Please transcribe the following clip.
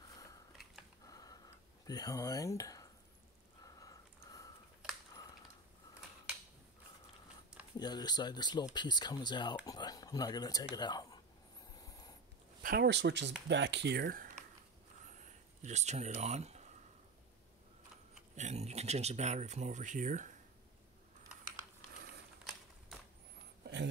Behind. The other side, this little piece comes out, but I'm not going to take it out. Power switch is back here. You just turn it on, and you can change the battery from over here. And